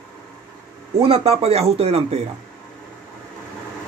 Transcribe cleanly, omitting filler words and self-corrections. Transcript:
Una tapa de ajuste delantera.